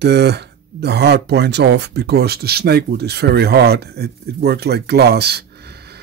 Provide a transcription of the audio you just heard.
The hard points off because the snakewood is very hard. It works like glass.